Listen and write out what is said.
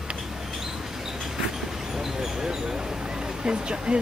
His